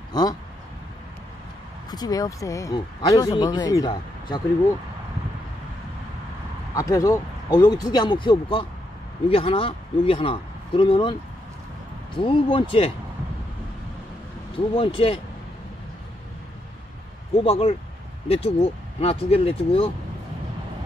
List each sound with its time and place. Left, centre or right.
0.1 s speech: centre
1.9 s speech: centre
6.7 s speech: centre
14.8 s speech: left
17.4 s speech: left